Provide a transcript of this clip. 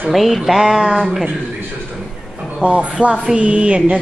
Laid back and all fluffy and